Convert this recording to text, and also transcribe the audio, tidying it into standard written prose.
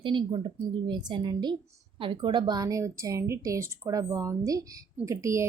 నేను గుంట పునుగులు వేసానండి. అవి కూడా బాగానే వచ్చాయండి, టేస్ట్ కూడా బాగుంది. ఇంకా టీ.